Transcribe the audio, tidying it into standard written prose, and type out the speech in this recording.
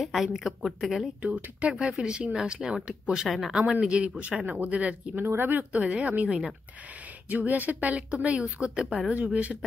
Eye makeup করতে গেলে একটু ঠিকঠাকভাবে ফিনিশিং না আসলে আমার ঠিক পোষায় না, আমার নিজেরই পোষায় না, ওদের আর কি, মানে ওরা বিরক্ত হয়ে যায়, আমি হই না। জুভিয়াসের প্যালেট তোমরা ইউজ করতে পারো। জুভিয়াসের।